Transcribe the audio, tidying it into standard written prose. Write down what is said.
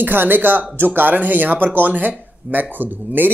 खाने का जो कारण है यहां पर कौन है? मैं खुद हूं। मेरी।